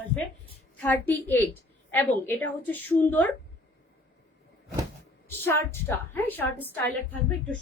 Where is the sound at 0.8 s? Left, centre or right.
Centre.